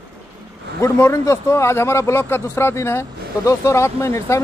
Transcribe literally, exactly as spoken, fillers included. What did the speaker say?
Good morning दोस्तों, आज हमारा ब्लॉग का दूसरा दिन है। तो दोस्तों रात में निरसा।